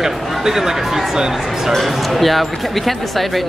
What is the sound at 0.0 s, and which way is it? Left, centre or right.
Speech, centre.